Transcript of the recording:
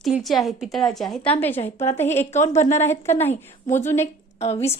स्टीलचे आहेत, पितळाचे आहेत, तांब्याचे आहेत. पण आता हे 51 भरणार आहेत का नाही, मोजून एक 20.